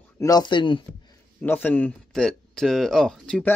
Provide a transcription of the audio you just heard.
Nothing that, oh, two